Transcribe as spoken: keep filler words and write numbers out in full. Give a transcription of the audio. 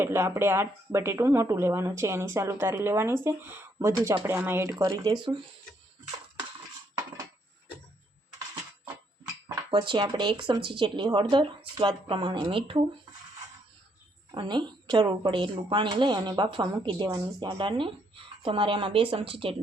એટલે આપણે આ બટેટું મોટું લેવાનું છે, એની સાલ ઉતારી લેવાની છે. બધું જ આપણે આમાં એડ કરી દઈશું. પછી આપણે એક ચમચી જેટલી હળદર, સ્વાદ પ્રમાણે મીઠું અને જરૂર પડે એટલું પાણી લઈ અને બાફવા મૂકી દેવાની છે આ દાળને. તમારે આમાં બે ચમચી જેટલું.